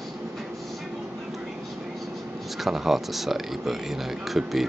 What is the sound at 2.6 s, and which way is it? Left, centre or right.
Speech, centre.